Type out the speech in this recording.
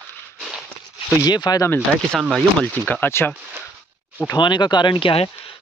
तो ये फ़ायदा मिलता है किसान भाइयों मल्चिंग का। अच्छा, उठवाने का कारण क्या है?